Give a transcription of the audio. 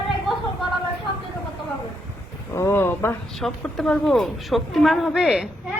গোসল করাবেন, সব কিছু করতে পারবেন। ও বাহ, সব করতে পারবো, শক্তিমান হবে। হ্যাঁ।